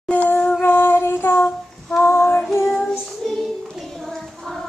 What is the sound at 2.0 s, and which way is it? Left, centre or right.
Female singing, left.